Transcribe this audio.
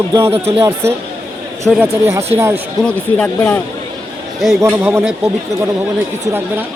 জনতা চলে আসছে। স্বৈরাচারী হাসিনা কোনো কিছুই রাখবে না এই গণভবনে, পবিত্র গণভবনে কিছু রাখবে না।